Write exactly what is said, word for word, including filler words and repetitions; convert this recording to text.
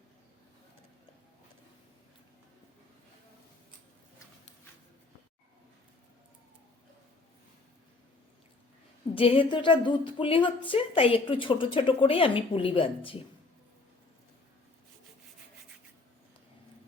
যেহেতু এটা দুধ পুলি হচ্ছে, তাই একটু ছোট ছোট করেই আমি পুলি বাঁধছি।